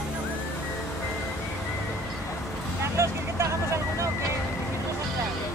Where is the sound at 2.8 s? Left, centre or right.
Right.